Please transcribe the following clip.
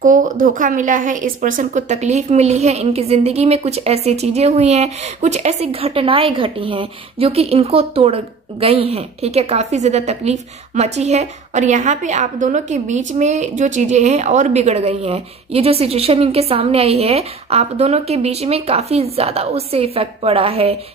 को धोखा मिला है, इस पर्सन को तकलीफ मिली है, इनकी ज़िंदगी में कुछ ऐसी चीज़ें हुई हैं, कुछ ऐसी घटनाएं घटी हैं जो कि इनको तोड़ गई हैं, ठीक है। काफ़ी ज़्यादा तकलीफ मची है और यहाँ पे आप दोनों के बीच में जो चीज़ें हैं और बिगड़ गई हैं। ये जो सिचुएशन इनके सामने आई है, आप दोनों के बीच में काफ़ी ज़्यादा उससे इफेक्ट पड़ा है।